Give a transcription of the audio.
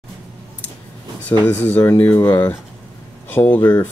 So this is our new holder